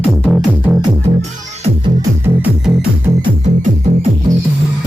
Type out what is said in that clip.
(no speech)